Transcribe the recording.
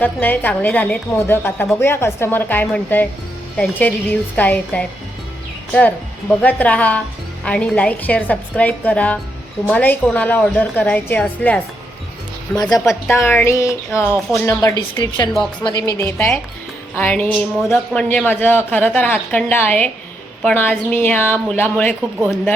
नाही, चांगले झालेत मोदक. आता बघूया कस्टमर काय म्हणत आहे, त्यांचे रिव्ह्यूज काय येत आहेत. तर बघत राहा आणि like, share, subscribe करा. तुम्हालाही कोणाला ऑर्डर करायचे असल्यास माझा पत्ता आणि phone number description बॉक्समध्ये मी देत आहे. आणि मोदक म्हणजे माझं खरं तर हातखंडा आहे, पण आज मी ह्या मुलामुळे खूप गोंधळ.